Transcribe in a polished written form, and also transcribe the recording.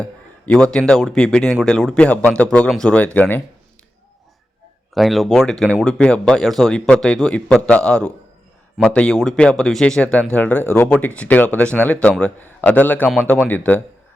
ಇವತ್ತಿಂದ ಉಡುಪಿ ಬೀಡಿನಗುಡ್ಡೆಯಲ್ಲಿ ಉಡುಪಿ ಹಬ್ಬ ಅಂತ ಪ್ರೋಗ್ರಾಮ್ ಶುರು ಆಯ್ತು ಕಣಿ. ಇಲ್ಲಿ ಬೋರ್ಡ್ ಇತ್ತು ಕಣಿ, ಉಡುಪಿ ಹಬ್ಬ 2025-26. ಮತ್ತು ಈ ಉಡುಪಿ ಹಬ್ಬದ ವಿಶೇಷತೆ ಅಂತ ಹೇಳಿದ್ರೆ ರೋಬೋಟಿಕ್ ಚಿಟ್ಟೆಗಳ ಪ್ರದರ್ಶನ ಇತ್ತಂದ್ರೆ ಅದೆಲ್ಲ ಕಮ್ಮಂತ ಬಂದಿತ್ತು.